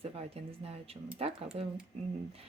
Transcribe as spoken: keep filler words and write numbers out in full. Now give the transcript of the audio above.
Називають. Я не знаю, чому так, але.